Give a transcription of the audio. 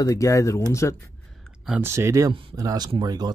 The guy that owns it and say to him and ask him where he got.